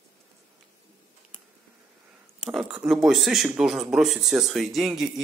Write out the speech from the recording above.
Так, любой сыщик должен сбросить все свои деньги и